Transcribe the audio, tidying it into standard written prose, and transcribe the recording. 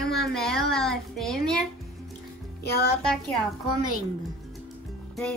Uma Mel, ela é fêmea e ela tá aqui, ó, comendo.